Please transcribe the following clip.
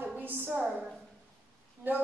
That we serve knows.